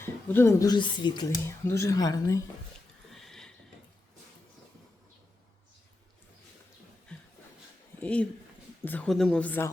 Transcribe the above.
Будинок дуже світлий, дуже гарний. І заходимо в зал.